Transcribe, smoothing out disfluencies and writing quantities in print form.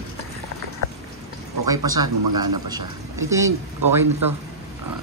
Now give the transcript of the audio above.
Okay pa siya, gumagana pa siya. I think okay na to.